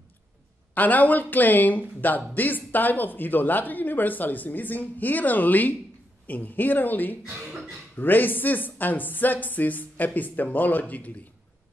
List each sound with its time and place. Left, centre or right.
0.7 s speech: left